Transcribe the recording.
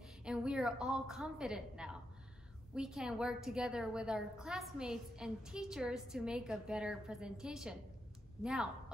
And we are all confident now. We can work together with our classmates and teachers to make a better presentation. Now,